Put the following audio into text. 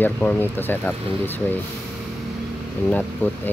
For me to set up in this way and not put